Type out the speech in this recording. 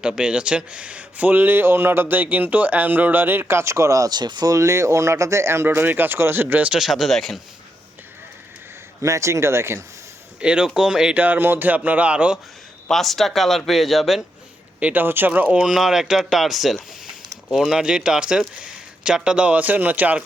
পেয়ে যাচ্ছেন। ফুললি ওড়নাটাতে কিন্তু এমব্রয়ডারির কাজ করা আছে, ফুললি ওড়নাটাতে এমব্রয়ডারির কাজ করা আছে। ড্রেসটার সাথে দেখেন ম্যাচিংটা দেখেন এরকম। এটার মধ্যে আপনারা আরও 5টা কালার পেয়ে যাবেন। এটা হচ্ছে আপনার ওড়নার একটা টার্সেল, ওড়নার যে টার্সেল 4টা দেওয়া আছে, ওড়নার 4।